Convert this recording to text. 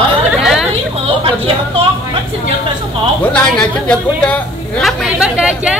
Dạ. Bánh gì không con, bánh sinh nhật là số 1. Bữa nay ngày sinh nhật của cha. Happy birthday chế.